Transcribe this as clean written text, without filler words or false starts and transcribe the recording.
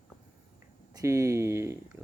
ที่